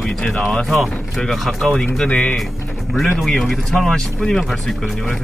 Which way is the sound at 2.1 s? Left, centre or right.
Left.